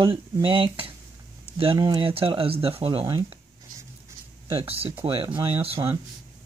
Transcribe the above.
Make the numerator as the following: x square minus 1.